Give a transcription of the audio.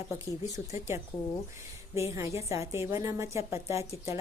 pakkhi visuddhacakkhū, vehāyasā te vanamajjhapattā, citrā